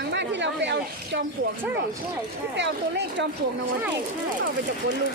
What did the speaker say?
หลังบ้านที่เราไปเอาจอมปลวก ใช่ใช่ใช่ ไปเอาตัวเลขจอมปลวกนะวัน ใช่ใช่ เอาไปจากคนลุก